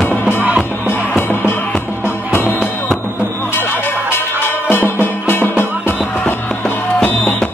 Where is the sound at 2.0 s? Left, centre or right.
Left.